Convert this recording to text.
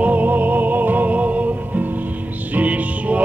Si su